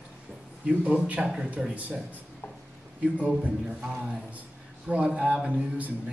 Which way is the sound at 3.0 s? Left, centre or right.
Right.